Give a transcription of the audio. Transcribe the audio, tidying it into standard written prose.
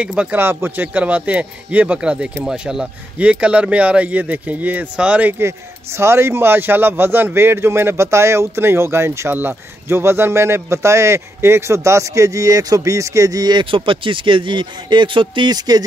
एक बकरा आपको चेक करवाते हैं। ये बकरा देखें माशाल्लाह, ये कलर में आ रहा है। ये देखें, ये सारे के सारे ही माशाल्लाह वज़न वेट जो मैंने बताया उतना ही होगा इंशाल्लाह। जो वज़न मैंने बताया 110 kg, 120 kg, 125 kg, 130 kg।